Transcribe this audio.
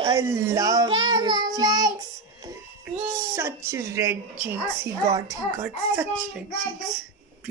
I love his cheeks. Such red cheeks he got. He got such red cheeks.